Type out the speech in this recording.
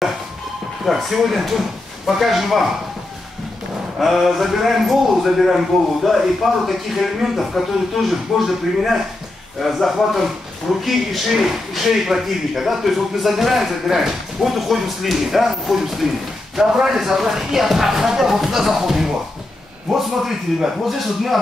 Так, сегодня мы покажем вам. Забираем голову, да, и пару таких элементов, которые тоже можно применять захватом руки и шеи противника, да, то есть вот мы забираем, забираем, вот уходим с линии, да, уходим с линии, забрали, забрали, и отходя вот сюда заходим, вот. Вот смотрите, ребят, вот здесь вот мы.